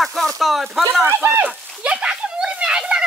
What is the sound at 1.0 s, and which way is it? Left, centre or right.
Speech, right.